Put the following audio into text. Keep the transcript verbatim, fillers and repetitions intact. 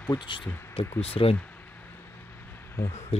Потит, что ли? Такую срань. Охренеть.